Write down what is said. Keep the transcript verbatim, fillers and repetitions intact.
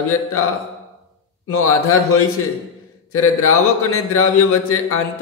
દ્રાવ્યતાનો આધાર હોય છે. જ્યારે દ્રાવક અને દ્રાવ્ય વચ્ચે આંતર